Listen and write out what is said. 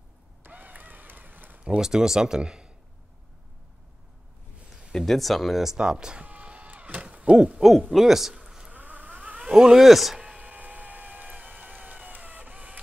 Oh, it's doing something. It did something and it stopped. Ooh, ooh, look at this. Oh, look at this.